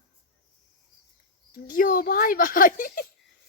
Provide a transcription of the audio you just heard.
Dio, bye bye.